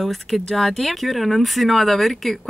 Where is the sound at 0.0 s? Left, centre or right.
Centre.